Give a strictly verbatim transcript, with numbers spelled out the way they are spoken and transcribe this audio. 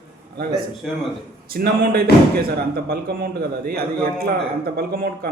అలాగే సార్. విషయం అది. చిన్న అమౌంట్ అయితే ఓకే సార్, అంత బల్క్ అమౌంట్ కదా అది. అది ఎట్లా అంత బల్క్ అమౌంట్?